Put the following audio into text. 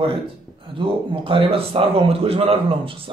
واحد. هادو مقاربات تعرفهم، ما تقولش ما نعرف لهمش.